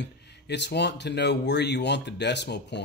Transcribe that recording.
It's wanting to know where you want the decimal point.